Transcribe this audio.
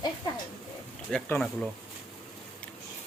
একটা। একটা না খুলো।